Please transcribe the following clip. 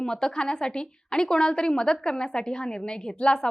मतं खाण्यासाठी आणि कोणाला तरी मदत करण्यासाठी हा निर्णय घेतला असावा.